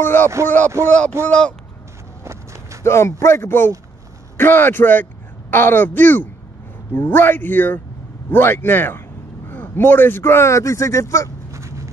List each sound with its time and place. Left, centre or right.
0.0 s speech: left
0.8 s speech: centre
2.2 s walk: right
2.8 s a man's voice: left
11.5 s a sound: right